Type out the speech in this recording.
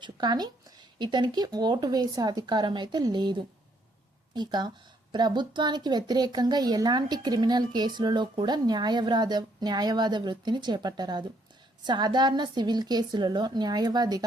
కానీ ఇతనికి ఓటు వేసే అధికారం అయితే లేదు. ఇక ప్రభుత్వానికి వ్యతిరేకంగా ఎలాంటి క్రిమినల్ కేసులలో కూడా న్యాయవాద వృత్తిని చేపట్టరాదు. సాధారణ సివిల్ కేసులలో న్యాయవాదిగా.